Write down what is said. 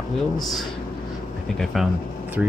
Wheels. I think I found 3